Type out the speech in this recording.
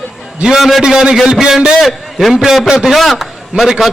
జీవన్ రెడ్డి గారిని గెలిపియండి ఎంపీ అభ్యర్థిగా. మరి.